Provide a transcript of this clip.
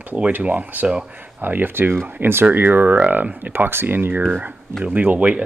way too long. So you have to insert your epoxy in your legal weight.